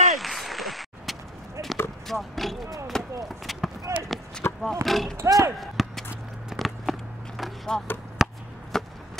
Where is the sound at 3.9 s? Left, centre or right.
Right.